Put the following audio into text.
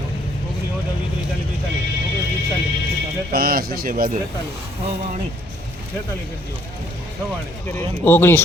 19, 20, 30, 40, 45, 19, 45. પાંચ છે બાદલ. 46, 46 કરી દો, 94. 19.